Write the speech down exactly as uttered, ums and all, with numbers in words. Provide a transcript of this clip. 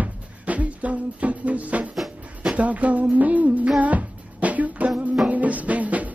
Please don't treat me so. Doggone me now. You the meanest thing.